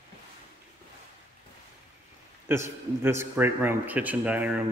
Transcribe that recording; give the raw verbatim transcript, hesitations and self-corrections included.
This, this great room, kitchen, dining room.